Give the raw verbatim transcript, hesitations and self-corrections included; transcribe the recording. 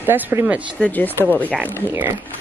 That's pretty much the gist of what we got in here.